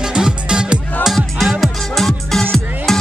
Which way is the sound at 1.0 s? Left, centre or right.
Centre.